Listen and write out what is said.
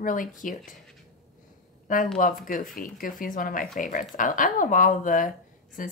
Really cute. And I love Goofy. Goofy is one of my favorites. I love all the